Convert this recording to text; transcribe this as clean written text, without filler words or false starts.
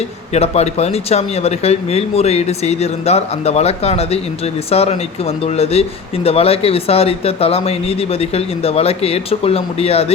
எடப்பாடி பழனிசாமி அவர்கள் மேல்முறையீடு செய்திருந்தார். அந்த வழக்கானது இன்று விசாரணைக்கு வந்துள்ளது. இந்த வழக்கை விசாரித்த தலைமை நீதிபதிகள் இந்த வழக்கை ஏற்றுக்கொள்ள முடியாது.